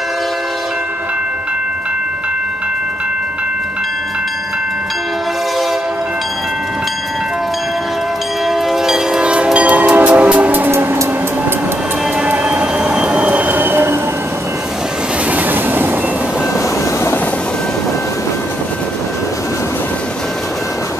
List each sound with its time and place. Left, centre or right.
8.5 s train: centre; by 10.7 s right
10.7 s music: right
12.2 s train: centre; by 13.9 s right
15.3 s train: right
16.5 s vehicle: left